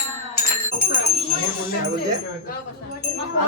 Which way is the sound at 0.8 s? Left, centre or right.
Left.